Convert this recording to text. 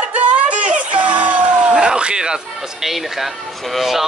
Disco! Nou Gerard, dat is enig hè? Geweldig.